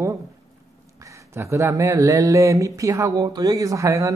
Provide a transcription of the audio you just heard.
자, 그 다음에 렐레미피하고 또 여기서 하행하는.